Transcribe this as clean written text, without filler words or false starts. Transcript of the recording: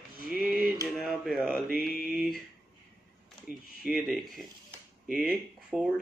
ये जनाब आली, ये देखें, एक फोल्ड।